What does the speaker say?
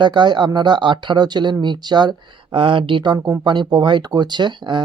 টাকায় আপনারা 18 channel mixture Deaton company provide করছে।